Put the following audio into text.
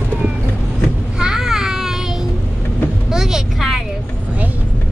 Hi. Look at Carter, boy.